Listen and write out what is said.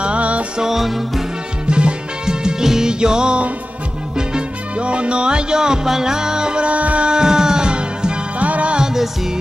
Corazón. Y yo no hallo palabras para decir.